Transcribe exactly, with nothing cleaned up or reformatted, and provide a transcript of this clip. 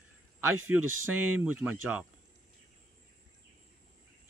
I feel the same with my job.